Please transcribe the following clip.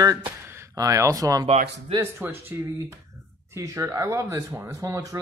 I also unboxed this TwitchTV t-shirt. I love this one. This one looks